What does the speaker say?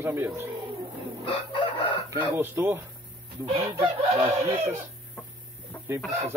Meus amigos, quem gostou do vídeo, das dicas, quem precisar.